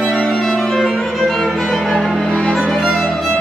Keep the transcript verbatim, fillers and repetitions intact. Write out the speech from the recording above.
(no speech)